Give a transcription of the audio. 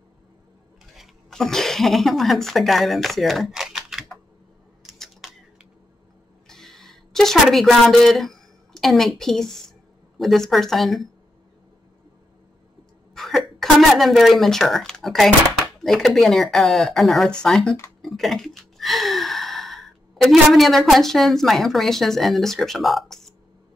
Okay, what's the guidance here? Just try to be grounded and make peace with this person. Come at them very mature, okay? They could be an earth sign, okay? If you have any other questions, my information is in the description box.